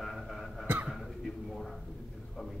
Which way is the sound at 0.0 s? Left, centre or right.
Centre.